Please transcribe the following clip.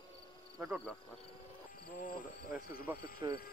Na goglach masz. Bo... Dobra, a ja sobie zobaczę, czy...